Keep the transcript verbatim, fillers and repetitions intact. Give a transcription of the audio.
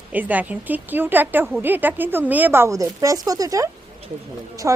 এই দেখেন কি কিউট একটা হুডি, এটা কিন্তু মেয়ে বাবুদের। প্রাইস কত এটা? ছয়শো।